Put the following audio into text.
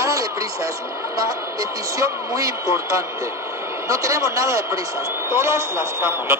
Nada de prisa, es una decisión muy importante. No tenemos nada de prisas, todas las cámaras. No.